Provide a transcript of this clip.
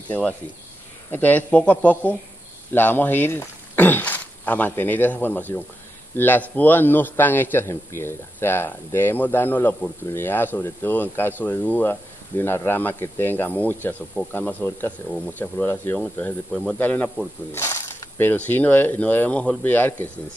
Quedó así. Entonces, poco a poco la vamos a ir a mantener esa formación. Las púas no están hechas en piedra, o sea, debemos darnos la oportunidad, sobre todo en caso de duda de una rama que tenga muchas o pocas mazorcas o mucha floración, entonces podemos darle una oportunidad. Pero sí no debemos olvidar que si en